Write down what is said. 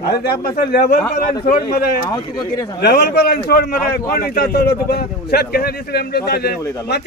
अरे त्या पासून लेवल करून सोड मरे. हांव तुका कितें सांगता? लेवल करून सोड मरे. कोण विचारतलो तुका? शेत कशें दिसलें म्हणजे जालें. माती.